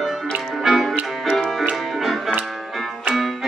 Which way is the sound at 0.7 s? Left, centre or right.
Centre.